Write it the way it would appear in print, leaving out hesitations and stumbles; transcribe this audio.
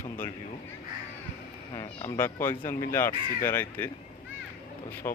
সুন্দর ভিউ। হ্যাঁ, আমরা কয়েকজন মিলে আসছি বেড়াইতে, তো সব।